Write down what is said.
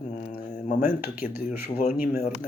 momentu, kiedy już uwolnimy